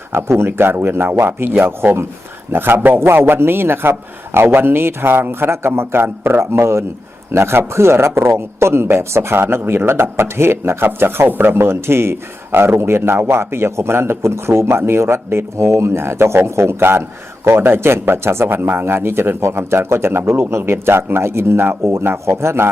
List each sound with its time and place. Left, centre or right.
0.1 s a man's voice: right